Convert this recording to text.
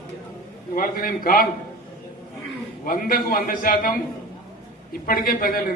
వాళ్ళతోనేం కాదు. 100కు 100% ఇప్పటికే ప్రజలు.